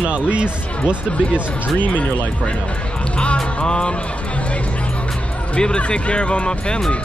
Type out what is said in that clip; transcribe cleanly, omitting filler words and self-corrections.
Not least, what's the biggest dream in your life right now? To be able to take care of all my family.